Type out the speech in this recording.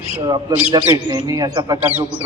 आपलं विद्यापीठ नेहमी अशा प्रकारचे उपक्रम.